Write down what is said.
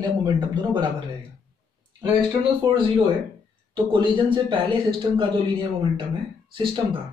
Momentum दोनों बराबर रहेगा। अगर external force zero है तो कोलिजन से पहले सिस्टम का जो लीनियर मोमेंटम है, सिस्टम का।